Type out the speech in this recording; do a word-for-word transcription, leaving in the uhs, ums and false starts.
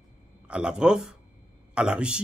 À Lavrov, à la Russie.